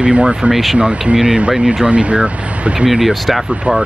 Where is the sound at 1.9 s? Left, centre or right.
Right.